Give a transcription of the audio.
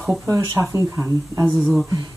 Puppe schaffen kann. Also so.